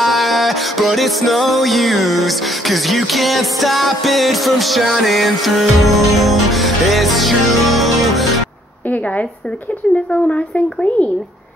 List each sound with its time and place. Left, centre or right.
0.0 s music: centre
9.9 s speech: left